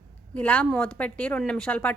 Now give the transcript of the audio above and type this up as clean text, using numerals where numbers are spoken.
ఇలా మూత పెట్టి 2 నిమిషాల పాటు.